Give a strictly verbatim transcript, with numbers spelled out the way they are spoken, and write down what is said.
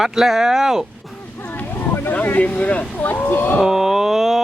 วัดแล้ว นั่งยิ้มอยู่นะ โอ้